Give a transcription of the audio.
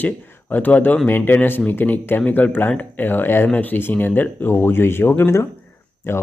અથવા તો maintenance mechanic chemical plant એમએફસીસીની અંદર હોવું જોઈએ. ઓકે મિત્રો.